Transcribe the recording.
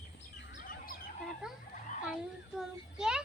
বাবা, কানকে।